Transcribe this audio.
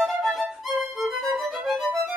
(no speech)